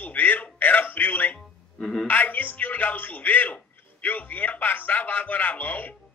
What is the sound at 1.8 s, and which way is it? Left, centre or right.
Speech, centre.